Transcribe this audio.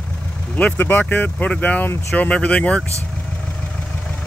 Lift the bucket, put it down, show them everything works.